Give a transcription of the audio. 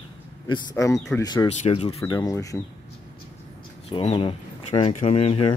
I'm pretty sure it's scheduled for demolition. So I'm gonna try and come in here.